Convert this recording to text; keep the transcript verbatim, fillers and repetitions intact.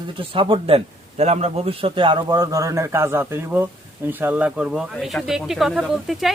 যদি একটু সাপোর্ট দেন, তাহলে আমরা ভবিষ্যতে আরো বড় ধরনের কাজ হাতে নিব, ইনশাল্লাহ করব। আমি শুধু একটি কথা বলতে চাই।